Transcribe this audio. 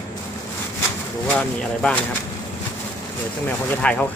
ดูว่ามีอะไรบ้างนะครับ เดี๋ยวช่างแมวคงจะถ่ายค